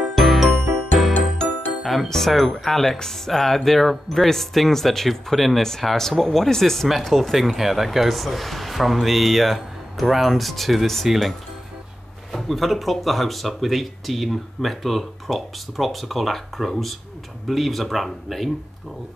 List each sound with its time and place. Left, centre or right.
0.0 s music: centre
1.8 s speech: centre